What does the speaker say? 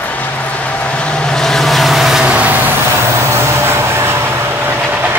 (no speech)